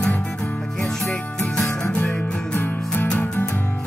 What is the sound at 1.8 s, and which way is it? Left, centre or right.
Music, left.